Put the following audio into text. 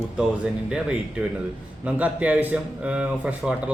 2000-ന്റെ rate വരുന്നത്. നമുക്ക് അത്യാവശ്യം ഫ്രഷ് വാട്ടർ.